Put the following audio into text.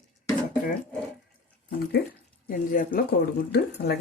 చక్కగా మనకి ఎండు చేపలో కోడిగుడ్డు అలాగే.